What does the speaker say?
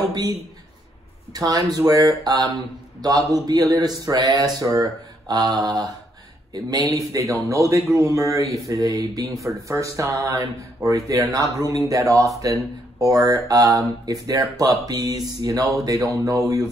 Will be times where dog will be a little stressed, or mainly if they don't know the groomer, if they being for the first time, or if they are not grooming that often, or if they're puppies, you know, they don't know you.